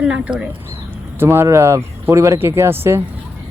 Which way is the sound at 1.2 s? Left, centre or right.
Right.